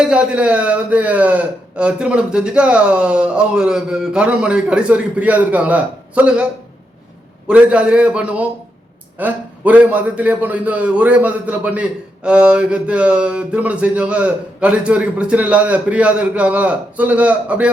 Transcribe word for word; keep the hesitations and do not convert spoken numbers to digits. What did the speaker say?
ஜாதியில வந்து அஹ், திருமணம் செஞ்சுட்டா அவங்க கணவன் மனைவி கடைசி வரைக்கும் பிரியாது இருக்காங்களா சொல்லுங்க? ஒரே ஜாதியிலே பண்ணுவோம், அஹ், ஒரே மதத்திலே பண்ணுவோம். இந்த ஒரே மதத்தில் பண்ணி அஹ், தி- திருமணம் செஞ்சவங்க கடைசி வரைக்கும் பிரச்சனை இல்லாத பிரியாத இருக்கிறாங்களா சொல்லுங்க? அப்படியே.